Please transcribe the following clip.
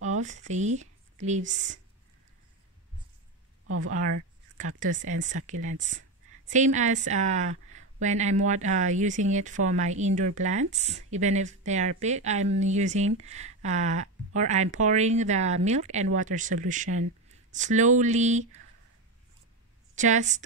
Of the leaves of our cactus and succulents. Same as when I'm using it for my indoor plants, even if they are big, I'm using or I'm pouring the milk and water solution slowly, just.